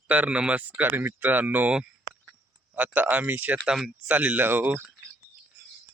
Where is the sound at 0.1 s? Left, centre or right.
Right.